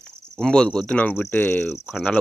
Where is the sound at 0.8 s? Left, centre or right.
Left.